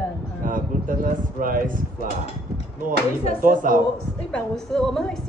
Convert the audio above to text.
啊，glutinous rice flour，糯米粉多少？ 150，我们会。